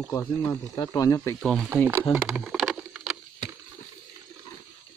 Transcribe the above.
Ko xwb mas tus kab ro nyob pem ko mas koj yeej khawb.